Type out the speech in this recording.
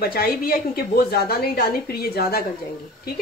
बचाई भी है क्योंकि बहुत ज़्यादा नहीं डालनी, फिर ये ज़्यादा गल जाएंगी, ठीक है।